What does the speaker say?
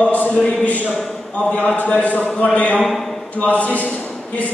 Auxiliary Bishop of the Archdiocese of Kottayam, to assist His